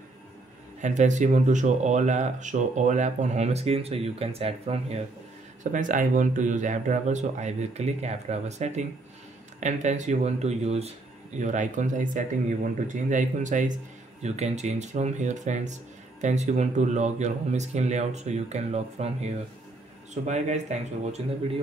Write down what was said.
And friends, you want to show all app on home screen, so you can set from here. So friends, I want to use app driver, so I will click app driver setting. And friends, you want to use your icon size setting, you want to change icon size, you can change from here friends. Friends, you want to lock your home screen layout, so you can lock from here. So bye guys, thanks for watching the video.